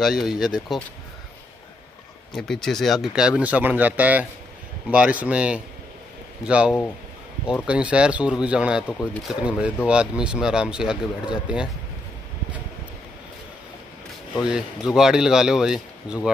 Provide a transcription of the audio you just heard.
लगाई हुई है। देखो ये पीछे से आगे कैबिन सा बन जाता है, बारिश में जाओ और कहीं शहर सूर भी जाना है तो कोई दिक्कत नहीं भाई, दो आदमी इसमें आराम से आगे बैठ जाते हैं। तो ये जुगाड़ ही लगा लो भाई, जुगाड़।